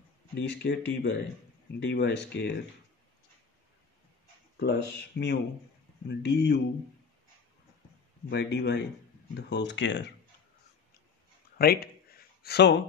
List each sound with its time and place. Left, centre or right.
0.3 s speech: left
4.6 s speech: left
8.3 s speech: left
11.5 s speech: left